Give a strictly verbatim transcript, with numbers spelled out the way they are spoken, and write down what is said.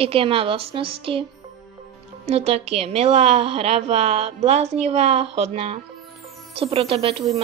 Jaké má vlastnosti? No tak je milá, hravá, bláznivá, hodná. Co pro tebe tvůj